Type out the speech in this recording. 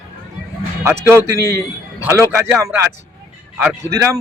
আজকেও তিনি ভালো কাজে আমরা আছি। আর ক্ষুদিরাম।